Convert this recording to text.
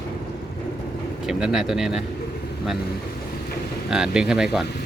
เข็มด้านในตัวนี้นะ มัน ดึงขึ้นไปก่อน